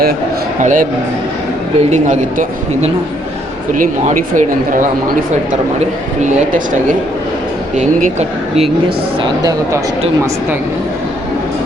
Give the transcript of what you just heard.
ಹಳೆ ಬಿಲ್ಡಿಂಗ್ ಆಗಿತ್ತು. ಇದನ್ನು ಫುಲ್ಲಿ ಮಾಡಿಫೈಡ್ ಅಂತಾರಲ್ಲ, ಮಾಡಿಫೈಡ್ ಥರ ಮಾಡಿ ಫುಲ್ ಲೇಟೆಸ್ಟಾಗಿ ಹೆಂಗೆ ಸಾಧ್ಯ ಆಗುತ್ತೋ ಅಷ್ಟು ಮಸ್ತಾಗಿ.